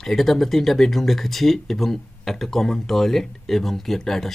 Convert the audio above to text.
এটাতে আমরা তিনটা বেডরুম রেখেছি এবং একটা কমন টয়লেট এবং কি একটা অ্যাটাচ।